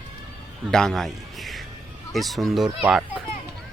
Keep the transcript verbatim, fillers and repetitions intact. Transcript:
ডাঙায় এই সুন্দর পার্ক।